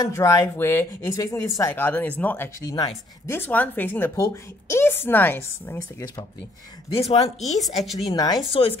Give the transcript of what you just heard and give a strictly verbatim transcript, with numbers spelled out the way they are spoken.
Driveway is facing this side garden is not actually nice. This one facing the pool is nice. Let me stick this properly. This one is actually nice, so it's